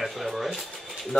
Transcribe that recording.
Whatever, right?